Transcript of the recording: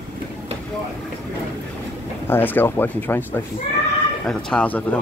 Let's go off Woking train station. There's the towers over there.